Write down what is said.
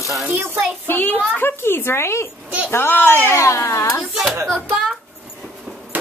Do you play football? He eats cookies, right? Oh, yeah. Do you play football?